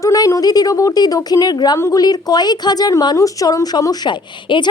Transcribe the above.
ঘটনায় নদী তীরবর্তী দক্ষিণের গ্রামগুলির কয়েক হাজার মানুষ চরম সমস্যায়। এছাড়া।